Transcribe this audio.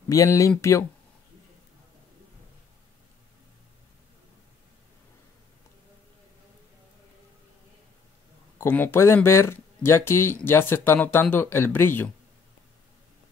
Bien limpio. Como pueden ver, ya aquí ya se está notando el brillo.